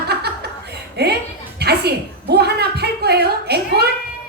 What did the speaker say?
예? 다시 뭐 하나 팔 거예요? 앵콜?